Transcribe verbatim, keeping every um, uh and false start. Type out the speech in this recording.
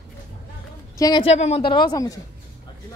¿Quién es Chepe Monterrosa, muchacho?